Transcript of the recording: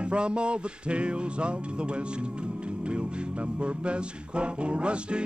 From all the tales of the West, we'll remember best Corporal Rusty.